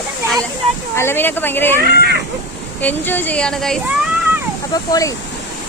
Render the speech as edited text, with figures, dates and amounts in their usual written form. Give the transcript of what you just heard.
അലമീനൊക്കെ ഭയങ്കര എൻജോയ് ചെയ്യാണ് ഗൈസ്. അപ്പൊ പൊളി.